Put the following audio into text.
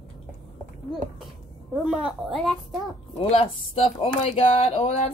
Look, Mama, all that stuff. All that stuff. Oh my God, all that.